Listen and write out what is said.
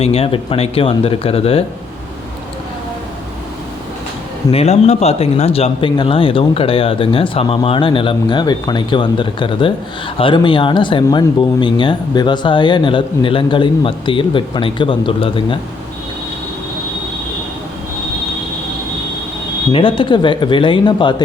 விற்பனைக்கு வந்திருக்கிறது. நிலம்னு பார்த்தீங்கன்னா ஜம்பிங்கெல்லாம் எதுவும் கிடையாதுங்க. சமமான நிலம்ங்க விற்பனைக்கு வந்திருக்கிறது. அருமையான செம்மண் பூமிங்க. விவசாய நிலங்களின் மத்தியில் விற்பனைக்கு வந்துள்ளதுங்க. நிலத்துக்கு விலைன்னு.